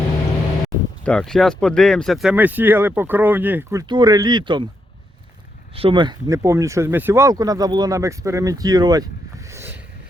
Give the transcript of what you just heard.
Так, зараз подивимося, це ми сіяли покровні культури літом. Що ми, не пам'ятаю, що ми сівалку треба було нам експериментувати.